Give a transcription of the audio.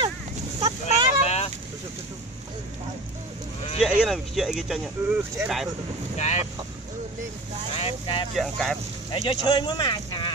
កាប់បែល ខ្ជាក់អីណាខ្ជាក់អីគេចាញ់កែប កែបកែបកែប ខ្ជាក់កែប ហើយយកឈើមួយមក។